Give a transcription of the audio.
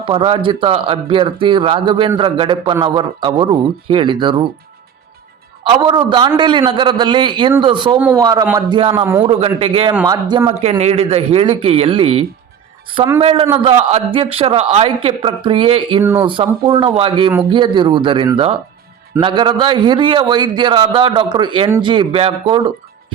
ಪರಾಜಿತ ಅಭ್ಯರ್ಥಿ ರಾಘವೇಂದ್ರ ಗಡೆಪ್ಪನವರ್ ಅವರು ಹೇಳಿದರು. ಅವರು ದಾಂಡೇಲಿ ನಗರದಲ್ಲಿ ಇಂದು ಸೋಮವಾರ ಮಧ್ಯಾಹ್ನ 3 ಗಂಟೆಗೆ ಮಾಧ್ಯಮಕ್ಕೆ ನೀಡಿದ ಹೇಳಿಕೆಯಲ್ಲಿ, ಸಮ್ಮೇಳನದ ಅಧ್ಯಕ್ಷರ ಆಯ್ಕೆ ಪ್ರಕ್ರಿಯೆ ಇನ್ನೂ ಸಂಪೂರ್ಣವಾಗಿ ಮುಗಿಯದಿರುವುದರಿಂದ ನಗರದ ಹಿರಿಯ ವೈದ್ಯರಾದ ಡಾಕ್ಟರ್ ಎನ್.ಜಿ. ಬ್ಯಾಕೋಡ್.